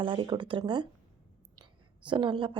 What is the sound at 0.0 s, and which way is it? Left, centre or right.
A woman's voice, centre.